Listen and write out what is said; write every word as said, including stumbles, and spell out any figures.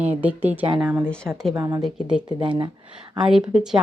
দেখতেই চায় না আমাদের সাথে বা আমাদেরকে দেখতে দেয় না। আর এভাবে চা।